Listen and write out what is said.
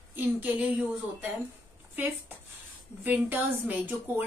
इनके लिए यूज होता है। फिफ्थ, विंटर्स में जो कोल्ड